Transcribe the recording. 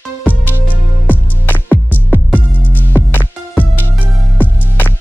(no speech)